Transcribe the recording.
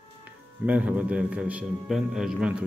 Merhaba değerli kardeşlerim, ben Ercüment Hoca.